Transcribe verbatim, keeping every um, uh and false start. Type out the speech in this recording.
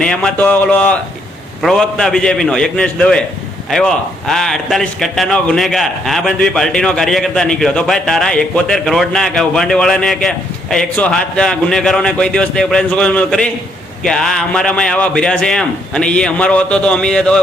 એમાં તો ઓલો પ્રવક્તા બીજેપીનો યજ્ઞેશ દવે આવ્યો, આ અડતાલીસ કટ્ટાનો ગુનેગાર આમ આદમી પાર્ટીનો કાર્યકર્તા નીકળ્યો. તો ભાઈ, તારા એકોતેર કરોડના કૌભાંડીવાળાને કે એકસો સાત ગુનેગારોને કોઈ દિવસ તે પ્રેસ કરી કે આ અમારામાં આવા ભર્યા છે એમ? અને એ અમારો હતો તો અમે તો.